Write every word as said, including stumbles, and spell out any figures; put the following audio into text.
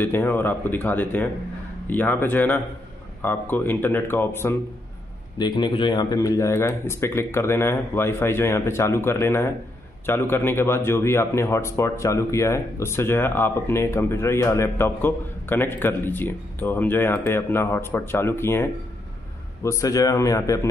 देते हैं और आपको दिखा देते हैं। यहाँ पे जो है ना आपको इंटरनेट का ऑप्शन देखने को जो यहाँ पे मिल जाएगा, इस पर क्लिक कर देना है। वाईफाई जो यहाँ पे चालू कर लेना है। चालू करने के बाद जो भी आपने हॉटस्पॉट चालू किया है उससे जो है आप अपने कंप्यूटर या लैपटॉप को कनेक्ट कर लीजिए। तो हम जो है यहाँ पे अपना हॉटस्पॉट चालू किए हैं, उससे जो है हम यहाँ पे अपने।